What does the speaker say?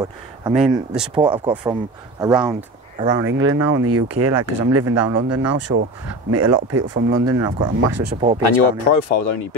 I mean, the support I've got from around England now and the UK, like, because I'm living down London now, so I meet a lot of people from London and I've got a massive support base. And your profile's only